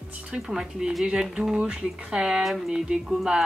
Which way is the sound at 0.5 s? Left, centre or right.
Centre.